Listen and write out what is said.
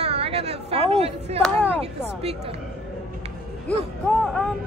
I gotta find a way to tell them to get the speaker. You call.